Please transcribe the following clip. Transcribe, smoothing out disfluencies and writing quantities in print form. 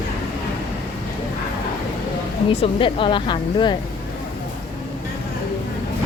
มีสมเด็จอรหันต์ด้วย